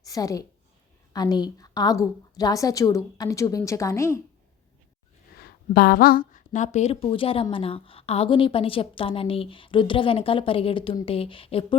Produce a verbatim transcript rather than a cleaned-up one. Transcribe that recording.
సరే అని, ఆగు రాసా చూడు అని చూపించగానే, బావా నా పేరు పూజారమ్మన, ఆగు నీ పని చెప్తానని రుద్ర వెనకాల పరిగెడుతుంటే ఎప్పుడు.